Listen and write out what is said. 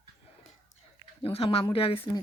영상 마무리하겠습니다.